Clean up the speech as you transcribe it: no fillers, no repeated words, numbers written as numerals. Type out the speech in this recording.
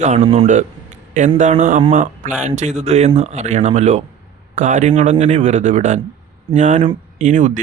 കാണുന്നുണ്ട്. എന്താണ് അമ്മ പ്ലാൻ ചെയ്തത് എന്ന് അറിയണമല്ലോ. കാര്യങ്ങളങ്ങനെ വെറുതെ വിടാൻ ഞാനും ഇനി.